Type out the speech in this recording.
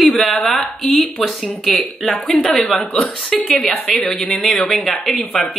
Equilibrada y pues sin que la cuenta del banco se quede a cero y en enero venga el infarto.